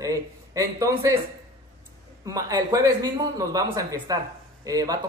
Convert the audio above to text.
Entonces, el jueves mismo nos vamos a enfiestar. Va a